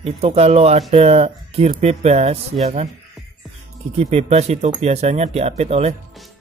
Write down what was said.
Itu kalau ada gear bebas ya kan, gigi bebas itu biasanya diapit oleh